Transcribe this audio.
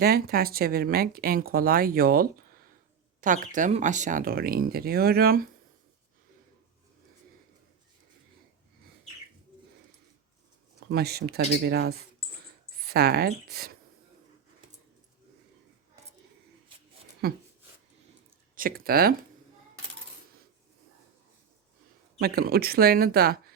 Ters çevirmek en kolay yol. Taktım, aşağı doğru indiriyorum. Kumaşım tabi biraz sert. Çıktı. Bakın uçlarını da